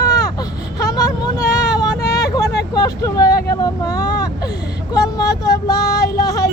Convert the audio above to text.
আমার মনে অনেক অনেক কষ্ট রয়ে গেল মা। কলমা তো লা ইলাহা।